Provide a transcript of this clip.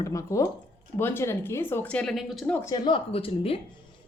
మాకు భోంచేయడానికి. సో ఒక చీరలో నేను కూర్చున్నా, ఒక చీరలో అక్క కూర్చునింది.